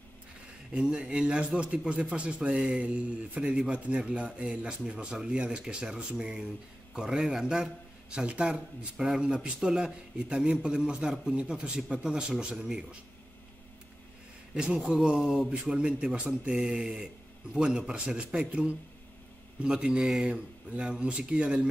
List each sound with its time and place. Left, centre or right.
0.7 s a man's voice: centre
14.5 s speech: centre